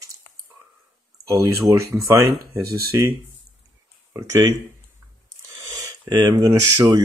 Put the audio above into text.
All is working fine, as you see. Okay, I'm gonna show you.